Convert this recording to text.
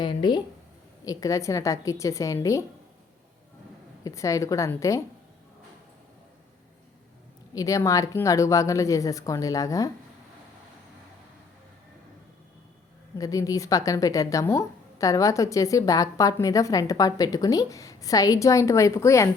ఇక్కడ చిన్న టక్ ఇచ్చేసేయండి. ఇటు సైడ్ కూడా అంతే. ఇదే మార్కింగ్ అడుగు భాగంలో చేసేసుకోండి ఇలాగా. ఇంకా దీన్ని తీసి పక్కన పెట్టేద్దాము. తర్వాత వచ్చేసి బ్యాక్ పార్ట్ మీద ఫ్రంట్ పార్ట్ పెట్టుకుని సైడ్ జాయింట్ వైపుకు ఎంత